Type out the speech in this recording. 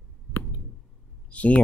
Here.